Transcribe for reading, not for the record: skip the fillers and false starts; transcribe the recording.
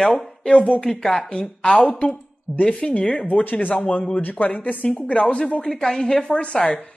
Eu vou clicar em Auto Definir, vou utilizar um ângulo de 45 graus e vou clicar em reforçar.